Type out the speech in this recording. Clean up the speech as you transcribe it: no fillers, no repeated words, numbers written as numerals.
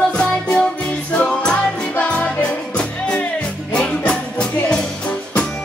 Lo sai, ti ho visto arrivare e intanto che.